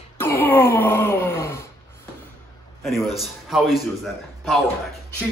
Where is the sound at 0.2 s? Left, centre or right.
Centre.